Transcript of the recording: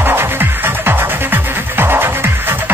(no speech)